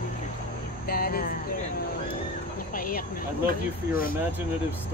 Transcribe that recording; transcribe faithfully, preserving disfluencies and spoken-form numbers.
That is girl. Napaiyak na. I love you for your imaginative.